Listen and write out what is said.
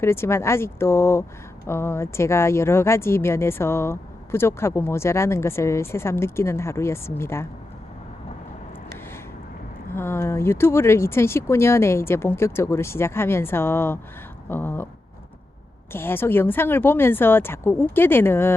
그렇지만 아직도 제가 여러 가지 면에서 부족하고 모자라는 것을 새삼 느끼는 하루였습니다. 유튜브를 2019년에 이제 본격적으로 시작하면서 계속 영상을 보면서 자꾸 웃게 되는.